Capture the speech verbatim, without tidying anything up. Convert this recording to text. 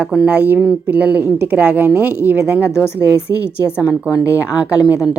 కాకుండా ఈవినింగ్ పిల్లలు ఇంటికి రాగానే ఈ విధంగా దోశలు వేసి ఇచ్చేసామనుకోండి, ఆకలి మీద ఉంటారు.